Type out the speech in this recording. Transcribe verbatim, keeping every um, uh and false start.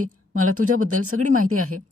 मला तुझ्याबद्दल सगळी माहिती आहे.